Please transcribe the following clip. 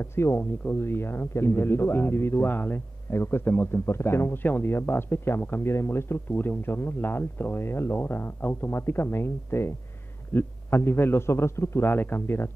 Azioni così, anche a livello individuale. Sì. Ecco, questo è molto importante. Perché non possiamo dire, bah, aspettiamo, cambieremo le strutture un giorno o l'altro e allora automaticamente a livello sovrastrutturale cambierà.